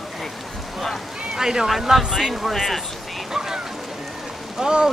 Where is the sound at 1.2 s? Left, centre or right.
Centre.